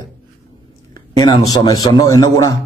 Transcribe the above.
Inaanu samaysano innaguna.